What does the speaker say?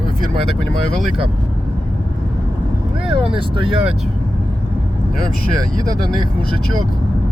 Фірма, я так розумію, велика. І вони стоять. І взагалі, їде до них мужичок.